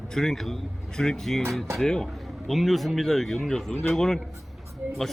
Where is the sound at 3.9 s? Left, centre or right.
Centre.